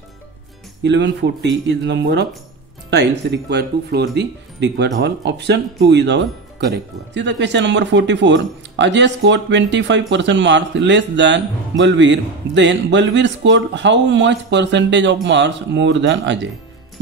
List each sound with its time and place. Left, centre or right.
0.8 s speech: right